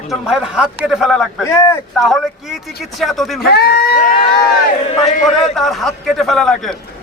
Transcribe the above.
একজন ভাইয়ের হাত কেটে ফেলা লাগবে, তাহলে কি চিকিৎসা এতদিন হয়েছে? 3 মাস পরে তার হাত কেটে ফেলা লাগে।